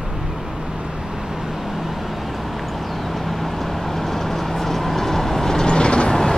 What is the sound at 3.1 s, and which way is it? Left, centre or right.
Vehicle, centre.